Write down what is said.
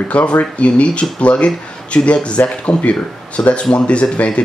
Recover it, you need to plug it to the exact computer. So that's one disadvantage.